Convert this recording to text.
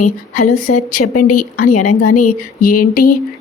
Hello sir చెప్పండి అని అనగానే, ఏంటి?